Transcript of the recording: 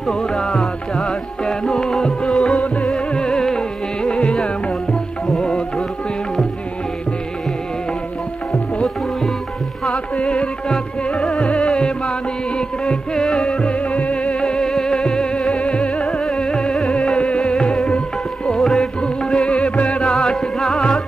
তোরা যাস কেন চলে এমন মধুর প্রেম ফেলে? ও তুই হাতের কাছে মানিক রেখে রে, ওরে ঘুরে বেড়াস ঘাট।